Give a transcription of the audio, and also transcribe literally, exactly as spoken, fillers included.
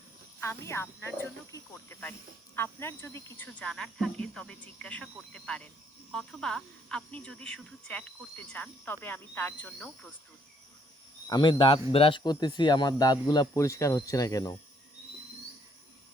আমি আপনার জন্য কি করতে পারি? আপনার যদি কিছু জানার থাকে তবে জিজ্ঞাসা করতে পারেন, অথবা আপনি যদি শুধু চ্যাট করতে চান তবে আমি তার জন্যও প্রস্তুত। আমি দাঁত ব্রাশ করতেছি, আমার দাঁতগুলা পরিষ্কার হচ্ছে না কেন?